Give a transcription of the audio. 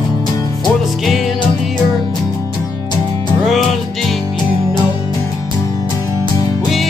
For the skin of the earth runs deep, you know. We